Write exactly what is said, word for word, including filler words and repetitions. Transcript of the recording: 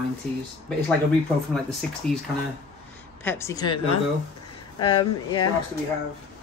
nineties, but it's like a repro from like the sixties kind of Pepsi Cola logo. Um, yeah. What else do we have?